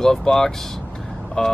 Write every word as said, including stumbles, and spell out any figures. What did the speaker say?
Glove box. Uh,